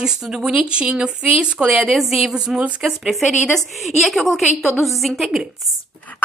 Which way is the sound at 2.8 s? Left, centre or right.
Centre.